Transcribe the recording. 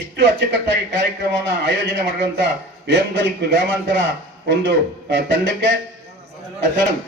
ಇಷ್ಟು ಅಚ್ಚುಕಟ್ಟಾಗಿ ಕಾರ್ಯಕ್ರಮವನ್ನು ಆಯೋಜನೆ ಮಾಡಿರುವಂತ ವೇಮಗಲ್ ಗ್ರಾಮಾಂತರ ಒಂದು ತಂಡಕ್ಕೆ. ಸರ್.